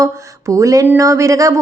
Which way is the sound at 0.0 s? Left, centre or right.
Right.